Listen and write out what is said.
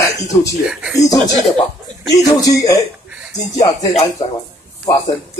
127的，127的吧，127哎，真正这安台湾发生。